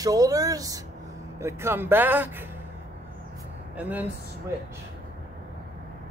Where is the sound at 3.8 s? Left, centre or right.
Centre.